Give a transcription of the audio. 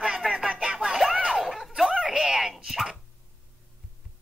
Clever, but that was... No! Door hinge!